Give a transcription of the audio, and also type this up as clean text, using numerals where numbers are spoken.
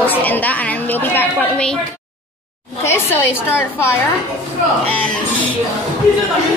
In that, and then we'll be back right away. Okay, so you start fire and.